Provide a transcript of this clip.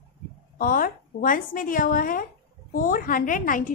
और वंस में दिया हुआ है 499।